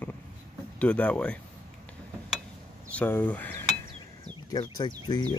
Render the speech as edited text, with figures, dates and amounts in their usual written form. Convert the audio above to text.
Do it that way. So, got to take the